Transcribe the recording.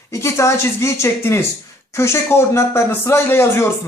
İki tane çizgiyi çektiniz. Köşe koordinatlarını sırayla yazıyorsunuz.